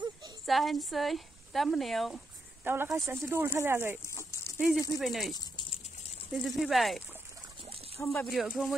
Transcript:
जाहैनोसै दा मोनायाव दाउला खासि जानोसै। दल थालायाखै, रेजेक फैबाय नै, रेजेक फैबाय। होमबा भिडिअखौ।